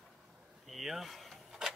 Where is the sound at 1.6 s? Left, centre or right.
Centre.